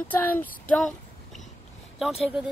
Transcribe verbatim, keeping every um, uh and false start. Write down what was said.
Sometimes don't, don't take this.